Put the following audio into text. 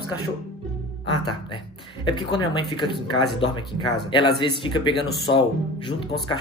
Os cachorros. Ah, tá, é. É porque quando minha mãe fica aqui em casa e dorme aqui em casa, ela às vezes fica pegando sol junto com os cachorros.